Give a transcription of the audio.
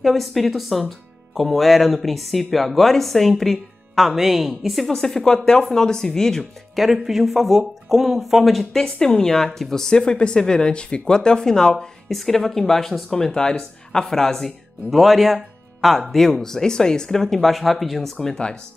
e ao Espírito Santo, como era no princípio, agora e sempre. Amém! E se você ficou até o final desse vídeo, quero te pedir um favor, como uma forma de testemunhar que você foi perseverante, ficou até o final, escreva aqui embaixo nos comentários a frase Glória a Deus. É isso aí, escreva aqui embaixo rapidinho nos comentários.